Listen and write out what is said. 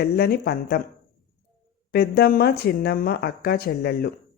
చెల్లని పంతం. పెద్దమ్మ చిన్నమ్మ అక్క చెల్లెళ్ళు.